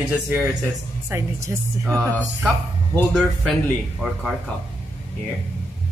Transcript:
Just here it says Signages. Cup holder friendly or car cup here.